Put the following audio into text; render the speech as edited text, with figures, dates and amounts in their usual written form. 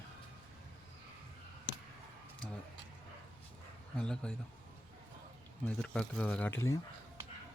நல்ல காய் தான். நம்ம எதிர்பார்க்குறத காட்டிலையும்.